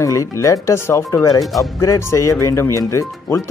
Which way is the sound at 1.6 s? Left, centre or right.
Left.